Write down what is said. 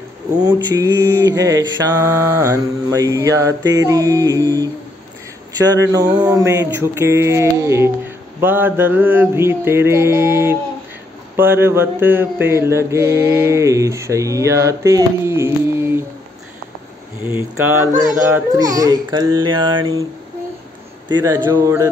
ऊंची है शान मैया तेरी, चरणों में झुके बादल भी तेरे, पर्वत पे लगे शैया तेरी। हे काल रात्रि हे कल्याणी, तेरा जोड़।